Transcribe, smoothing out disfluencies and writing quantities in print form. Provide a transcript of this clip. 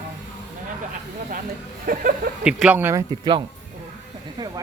งั้นก็อัดข้าวสารเลย ติดกล้องได้ไหมติดกล้อง ไม่ไหว